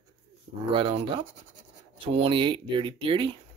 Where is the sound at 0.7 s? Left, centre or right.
Centre.